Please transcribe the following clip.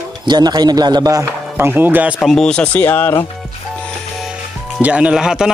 Diyan na kayo naglalaba. Panghugas, pambusa CR. Diyan na lahat.